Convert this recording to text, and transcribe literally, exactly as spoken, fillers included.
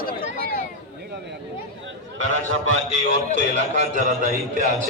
বেড়াচাপা এই অর্থ এলাকার যারা দায়িত্বে আছে।